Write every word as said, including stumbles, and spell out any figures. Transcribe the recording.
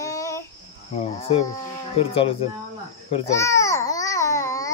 हां सर, कर चालू, चल कर चालू.